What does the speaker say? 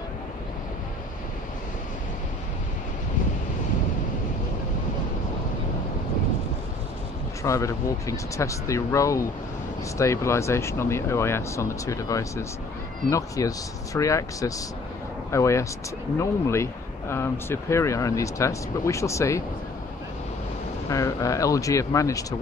Try a bit of walking to test the roll stabilization on the OIS on the two devices. Nokia's 3-axis OIS normally superior in these tests, but we shall see how LG have managed to